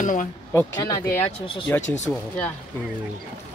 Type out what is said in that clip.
Okay. Ɛna deɛ yɛakye nso so. Yɛakye nso wɔ hɔ. Yeah.